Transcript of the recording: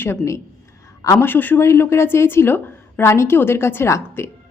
হিসাব নেই। আমার শ্বশুরবাড়ির লোকেরা চেয়েছিল রানীকে ওদের কাছে রাখতে।